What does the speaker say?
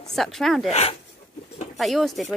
Sucks round it. Like yours did when